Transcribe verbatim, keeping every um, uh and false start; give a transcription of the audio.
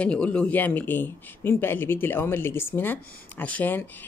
يقول له يعمل إيه. مين بقى اللي بيدي الأوامر لجسمنا عشان؟